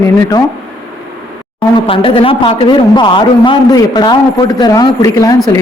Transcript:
நின்றுட்டோம். அவங்க பண்ணுறதெல்லாம் பார்க்கவே ரொம்ப ஆர்வமாக இருந்தது. எப்படா அவங்க போட்டு தருவாங்க குடிக்கலாம்னு சொல்லி.